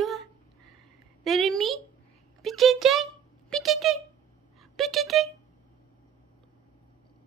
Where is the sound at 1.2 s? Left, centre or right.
Centre.